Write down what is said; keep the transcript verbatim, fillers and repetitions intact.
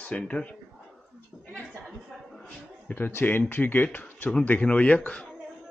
Centre. এটা হচ্ছে entry gate, চলুন দেখে নেওয়া যাক।